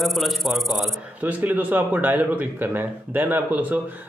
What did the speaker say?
Flush for call. तो इसके लिए दोस्तों आपको डायलर पर क्लिक करना है। Then आपको दोस्तों